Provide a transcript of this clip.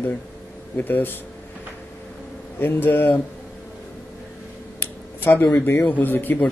With us. And Fabio Ribeiro, who's the keyboard.